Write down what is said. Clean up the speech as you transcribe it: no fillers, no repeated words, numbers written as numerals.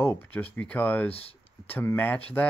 Just because to match that.